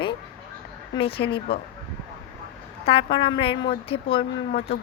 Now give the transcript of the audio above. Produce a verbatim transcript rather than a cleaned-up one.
মেখে নিব। তারপর আমরা এর মধ্যে পরিমাণ মতো।